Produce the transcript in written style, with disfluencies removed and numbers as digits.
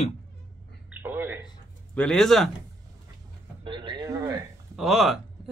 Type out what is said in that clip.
Oi. Beleza? Beleza, velho. Ó,